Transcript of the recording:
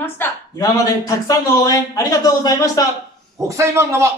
ました。今までたくさんの応援ありがとうございました。北斎漫画は。